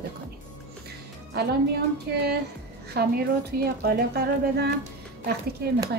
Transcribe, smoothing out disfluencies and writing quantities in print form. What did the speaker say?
کنید. الان میام که خمیر رو توی قالب قرار بدم. وقتی که می‌خوایم.